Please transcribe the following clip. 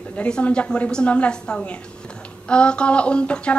Dari semenjak 2019 tahunya. Kalau untuk cara